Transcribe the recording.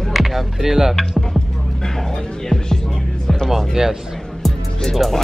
You have 3 left. Come on, yes. Good job.